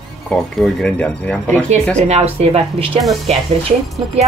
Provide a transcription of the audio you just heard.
Kokių ingredientų jam paruošti Reikės pirmiausiai va, vištienos ketvirčiai nupjauti.